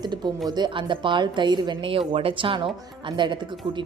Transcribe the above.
எடுத்துகிட்டு போகும்போது அந்த பால் தயிர் வெண்ணெயை உடைச்சானோ அந்த இடத்துக்கு கூட்டிகிட்டு.